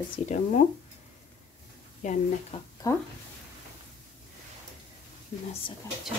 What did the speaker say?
እዚህ ደግሞ ያነካካ እናዘጋጃለን።